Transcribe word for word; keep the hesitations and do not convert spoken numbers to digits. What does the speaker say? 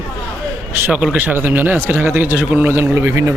সকলকে স্বাগতম জানাই। আজকে ঢাকা থেকে যে সকল নৌযানগুলো বিভিন্ন।